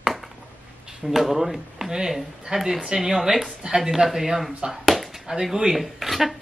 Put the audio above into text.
شوف من قال غروري. إيه، تحدي 90 يوم X، تحدي 3 أيام صح. هذه قوية.